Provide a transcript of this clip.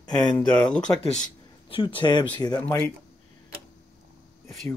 And it looks like there's two tabs here that might, if you